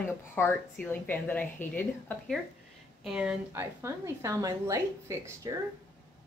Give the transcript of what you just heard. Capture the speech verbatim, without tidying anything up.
Apart ceiling fan that I hated up here, and I finally found my light fixture.